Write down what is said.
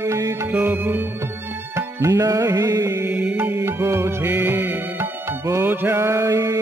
তবু নাহি বোঝে বোঝাই।